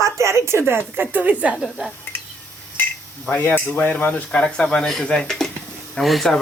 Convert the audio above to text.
পাতি আরেকটু দেন, তুমি জানো না। ভাইয়া, দুবাইয়ের মানুষ কারাক চা বানাইতে যায়, এমন চা।